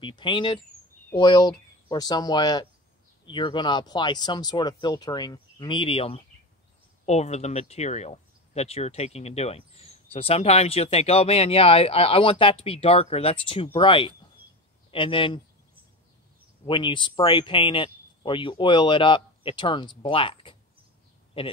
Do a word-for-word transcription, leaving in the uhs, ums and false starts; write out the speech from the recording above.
Be painted, oiled, or somewhat you're gonna apply some sort of filtering medium over the material that you're taking and doing. So sometimes you'll think, oh man, yeah, I, I want that to be darker. That's too bright. And then when you spray paint it or you oil it up, it turns black. And it